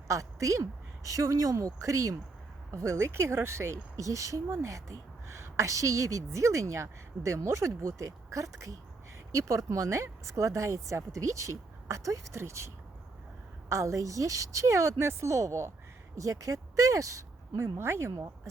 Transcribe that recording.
А тим, що в ньому, крім великих грошей, є ще й монети. А ще є відділення, де можуть бути картки. І портмоне складається вдвічі, а то й втричі. Але є ще одне слово, яке теж ми маємо.